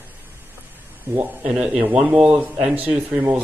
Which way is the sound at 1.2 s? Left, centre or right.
Centre.